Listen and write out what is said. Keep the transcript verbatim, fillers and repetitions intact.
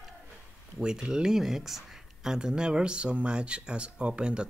With Linux and never so much as opened the